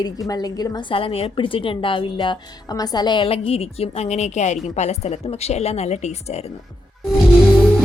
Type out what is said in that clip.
അല്ലെങ്കിൽ മസാല നേരെ പിടിച്ചിട്ടുണ്ടാവില്ല, ആ മസാല ഇളകിയിരിക്കും, അങ്ങനെയൊക്കെ ആയിരിക്കും പല സ്ഥലത്തും. പക്ഷേ എല്ലാം നല്ല ടേസ്റ്റായിരുന്നു.